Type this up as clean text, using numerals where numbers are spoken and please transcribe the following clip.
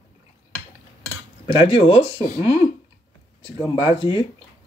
Pedaço de osso. Esse gambás aí.